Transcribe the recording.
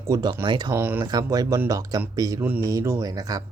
กุดดอกไม้ทองนะครับ ไว้บนดอกจำปีรุ่นนี้ด้วยนะครับ